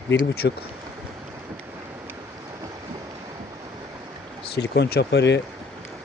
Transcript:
1,5. Silikon çapari.